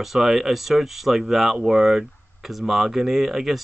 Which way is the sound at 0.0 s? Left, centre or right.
Centre.